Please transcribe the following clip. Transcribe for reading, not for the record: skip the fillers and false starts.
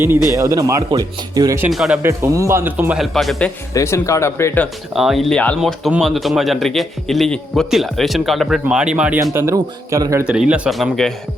ಏನಿದೆ ಅದನ್ನು ಮಾಡ್ಕೊಳ್ಳಿ ನೀವು. Ration card update ತುಂಬ ಅಂದರೆ ತುಂಬ ಹೆಲ್ಪ್ ಆಗುತ್ತೆ. Ration card update ಇಲ್ಲಿ ಆಲ್ಮೋಸ್ಟ್ ತುಂಬ ಅಂದರೆ ತುಂಬ ಜನರಿಗೆ ಇಲ್ಲಿ ಗೊತ್ತಿಲ್ಲ. Ration card update ಮಾಡಿ ಮಾಡಿ ಅಂತಂದರೂ ಕೆಲವರು ಹೇಳ್ತಾರೆ, ಇಲ್ಲ ಸರ್, ನಮಗೆ.